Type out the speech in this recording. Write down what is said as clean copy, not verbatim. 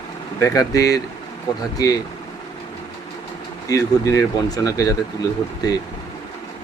বেকারদের কথাকে, দীর্ঘদিনের বঞ্চনাকে যাতে তুলে ধরতে।